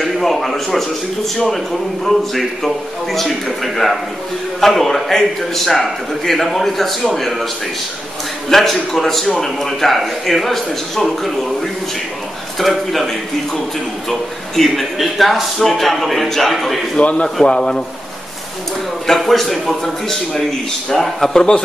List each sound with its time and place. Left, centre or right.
0.0 s speech: centre
2.0 s a man's voice: centre
8.5 s a man's voice: centre
17.0 s a man's voice: left
17.5 s speech: centre
19.0 s speech: centre